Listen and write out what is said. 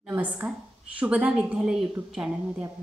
नमस्कार, शुभदा विद्यालय यूट्यूब चॅनलमध्ये आपलं.